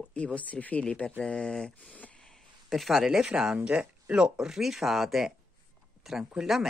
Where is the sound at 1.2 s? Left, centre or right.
Left.